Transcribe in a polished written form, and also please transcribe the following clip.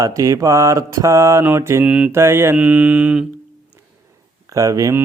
పార్థానుచింతయన్. కవిం.